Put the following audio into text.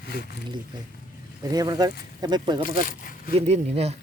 หลีกหลีกไป แต่นี้มันก็ถ้าไม่เปิดก็มันก็ดิ้นดิ้นอยู่เนี่ย